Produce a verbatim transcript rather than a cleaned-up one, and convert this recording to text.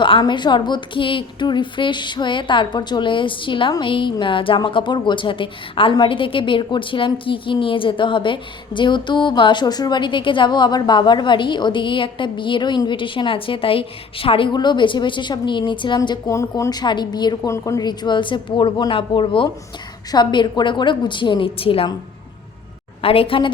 তো আমের শরবত খেয়ে একটু রিফ্রেশ হয়ে তারপর চলে এসেছিলাম এই জামা কাপড় গোছাতে। আলমারি থেকে বের করছিলাম কি কি নিয়ে যেতে হবে। যেহেতু শ্বশুরবাড়ি থেকে যাব, আবার বাবার বাড়ি, ওদিকেই একটা বিয়েরও ইনভিটেশন আছে, তাই শাড়িগুলো বেছে বেছে সব নিয়ে নিচ্ছিলাম যে কোন কোন শাড়ি বিয়ের কোন কোন রিচুয়ালসে পরবো না পরবো, সব বের করে করে গুছিয়ে নিচ্ছিলাম। আর এখানে।